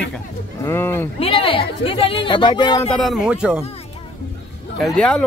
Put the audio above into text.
Míreme, dice el niño. Es para que van a tardar mucho. El diablo.